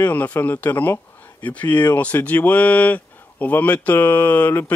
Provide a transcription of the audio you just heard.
On a fait un enterrement. Et puis on s'est dit, ouais, on va mettre le